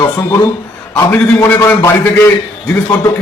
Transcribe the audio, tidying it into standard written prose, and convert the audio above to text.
দর্শন করুন। আপনি যদি মনে করেন বাড়ি থেকে জিনিসপত্র।